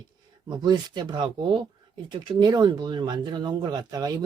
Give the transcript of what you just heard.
뭐 V step을 하고 쭉쭉 내려온 부분을 만들어 놓은 걸 갖다가.